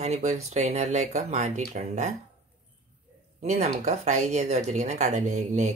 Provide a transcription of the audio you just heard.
ഞാനിപ്പോൾ ഒരു സ്ട്രെയിനറിലേക്ക് മാറ്റിയിട്ടുണ്ട്. ഇനി നമുക്ക് ഫ്രൈ ചെയ്ത് വെച്ചിരിക്കുന്ന കടലയിലേക്ക്.